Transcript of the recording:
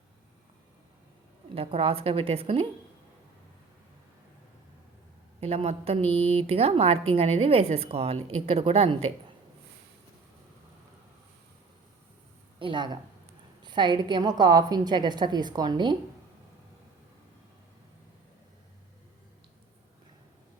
ఇలా క్రాస్గా పెట్టేసుకుని ఇలా మొత్తం నీట్గా మార్కింగ్ అనేది వేసేసుకోవాలి. ఇక్కడ కూడా అంతే. ఇలాగా సైడ్కి ఏమో ఒక half inch extra తీసుకోండి.